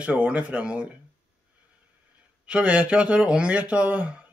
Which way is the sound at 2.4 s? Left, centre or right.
Right.